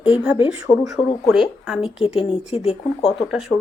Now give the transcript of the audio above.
এইভাবে সরু সরু করে আমি কেটে নিয়েছি। দেখুন কতটা সরু।